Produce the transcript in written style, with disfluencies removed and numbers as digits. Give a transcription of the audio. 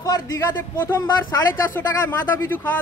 দীঘাতে প্রথমবার 450 টাকায় মাথা পিছু খাওয়া।